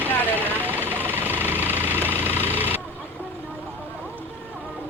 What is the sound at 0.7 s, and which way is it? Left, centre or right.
Vehicle, right.